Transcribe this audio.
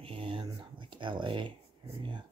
In like LA area.